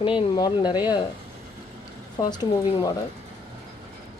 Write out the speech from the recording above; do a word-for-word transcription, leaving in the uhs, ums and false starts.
Model நிறைய fast moving model.